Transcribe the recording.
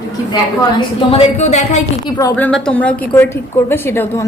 কি প্রবলেম আসে তোমাদেরকেও দেখাই কি কি প্রবলেম, বা তোমরাও কি করে ঠিক করবে সেটাও তোমাদের।